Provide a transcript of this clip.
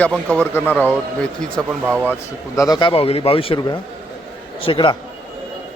आपण कव्हर करणार आहोत मेथीचा पण भाव आज. दादा, काय भाव गेली? 2200 रुपये हा शेकडा.